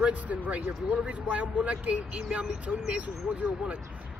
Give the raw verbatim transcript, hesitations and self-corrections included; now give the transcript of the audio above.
Princeton right here. If you want a reason why I'm on that game, email me, Tony Masters one zero one at.